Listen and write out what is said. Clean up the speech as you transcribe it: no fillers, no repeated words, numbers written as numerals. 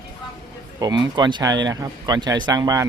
ผมกรชัยนะครับกรชัยสร้างบ้าน